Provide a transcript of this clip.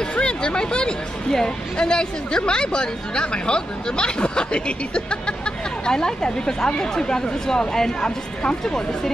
Friends, they're my buddies. Yeah. And I said, they're my buddies. They're not my husband. They're my buddies. I like that because I've got two brothers as well, and I'm just comfortable just sitting.